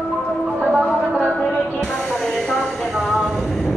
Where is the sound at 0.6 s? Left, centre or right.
Right.